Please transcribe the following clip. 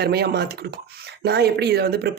அருமையாக மாற்றி கொடுக்கும். நான் எப்படி இதை வந்து